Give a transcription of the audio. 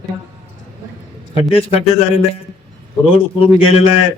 खड्डेच खड्डे झालेले आहेत, रोड उकरून गेलेला आहे.